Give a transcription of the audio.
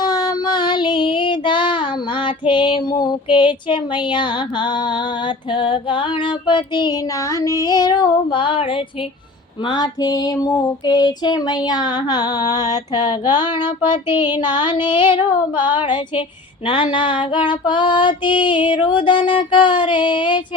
લીધા, માથે મૂકે છે મૈયા હાથ, ગણપતિ નાનેરો બાળ છે. માથે મૂકે છે મૈયા હાથ, ગણપતિ નાનેરો બાળ છે. નાના ગણપતિ રુદન કરે છે.